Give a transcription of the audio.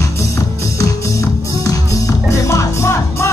Okay, march, march, march.